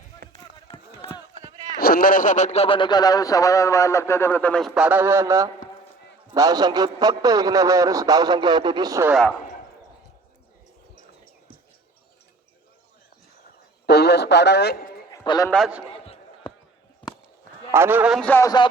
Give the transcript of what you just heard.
सुंदर असा फटका, पण एका धावेत समाधान मानायला लागतंय ते प्रथमेश पाडावे यांना. धावसंख्येत फक्त एक नंबर, धावसंख्या होती ती 16. तेजस पाडावे फलंदाज आणि उंच असा.